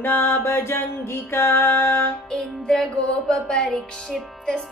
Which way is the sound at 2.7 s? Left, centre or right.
Centre.